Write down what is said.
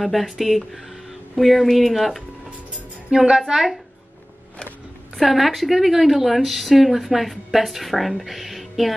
My bestie, we are meeting up. You wanna go outside? So I'm actually gonna be going to lunch soon with my best friend, and